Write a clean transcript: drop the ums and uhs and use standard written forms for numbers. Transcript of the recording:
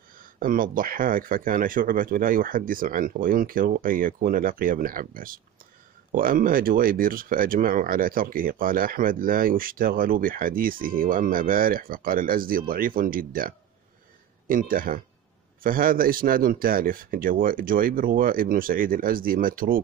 أما الضحاك فكان شعبة لا يحدث عنه وينكر أن يكون لقي ابن عباس. وأما جويبر فأجمعوا على تركه، قال أحمد: لا يشتغل بحديثه. وأما بارح فقال الأزدي: ضعيف جدا. انتهى. فهذا إسناد تالف. جويبر هو ابن سعيد الأزدي متروك.